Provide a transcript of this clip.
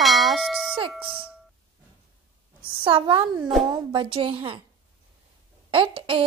past 6. 9:15 बजे हैं। It